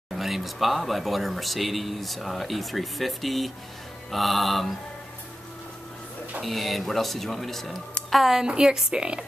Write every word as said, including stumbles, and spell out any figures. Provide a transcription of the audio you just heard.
My name is Bob. I bought a Mercedes uh, E three fifty. Um, and what else did you want me to say? Um, your experience.